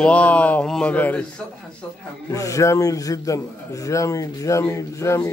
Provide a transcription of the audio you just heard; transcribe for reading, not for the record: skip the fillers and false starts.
اللهم بارك. جميل جدا، جميل جميل جميل.